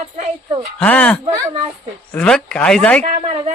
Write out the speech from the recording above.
नाही तो. हा. बसून असते. बघ आई जाय. कामाला.